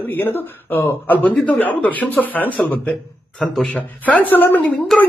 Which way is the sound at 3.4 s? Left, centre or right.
Centre.